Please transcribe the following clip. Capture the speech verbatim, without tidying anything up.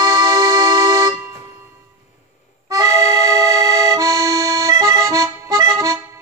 (no speech)